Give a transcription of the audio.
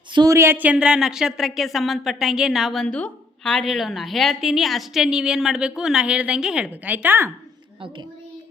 ಸೂರ್ಯ, ಚಂದ್ರ, ನಕ್ಷತ್ರಕ್ಕೆ ಸಂಬಂಧಪಟ್ಟಂಗೆ ನಾವೊಂದು ಹಾಡು ಹೇಳೋಣ. ಹೇಳ್ತೀನಿ ಅಷ್ಟೇ, ನೀವೇನು ಮಾಡಬೇಕು? ನಾ ಹೇಳ್ದಂಗೆ ಹೇಳ್ಬೇಕು, ಆಯಿತಾ? ಓಕೆ.